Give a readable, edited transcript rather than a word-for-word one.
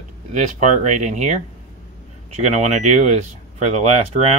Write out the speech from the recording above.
This part right in here, what you're going to want to do is, for the last round,